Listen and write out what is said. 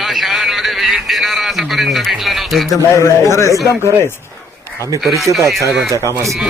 शाळांमध्ये व्हिजिट देणारा आतापर्यंत भेटला नव्हता. एकदम नाही नाही, खरं आहे. एकदम खरं आहे. आम्ही परिचित आहोत साहेबांच्या कामाशी.